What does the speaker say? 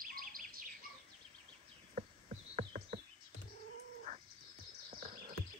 (no speech)